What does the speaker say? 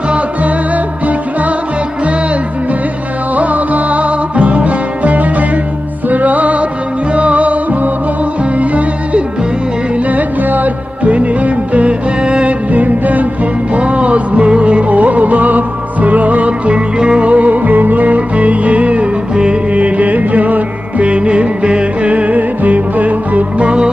Hep ikram etmez mi ola? Sıratın yolunu iyi bilen yar, benim de elimden tutmaz mı ola? Sıratın yolunu iyi bilen yar, benim de elimden tutmaz.